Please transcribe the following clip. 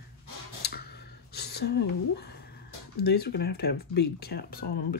So these are going to have to have bead caps on them.